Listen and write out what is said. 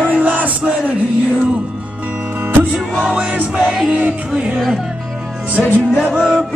Last letter to you, 'cause you always made it clear, said you never.